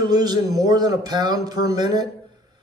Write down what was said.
You're losing more than a pound per minute.